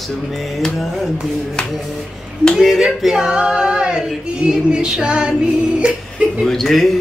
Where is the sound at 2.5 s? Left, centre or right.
Centre.